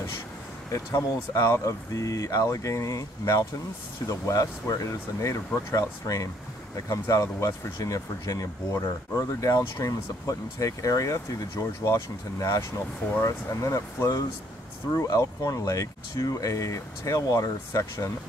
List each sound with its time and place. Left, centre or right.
0.7 s speech: left